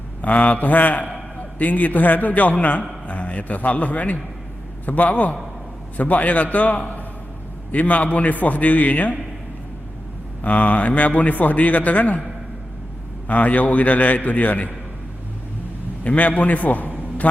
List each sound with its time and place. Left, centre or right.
0.2 s a man's voice: left
10.4 s a man's voice: left
13.2 s a man's voice: left
16.0 s a man's voice: left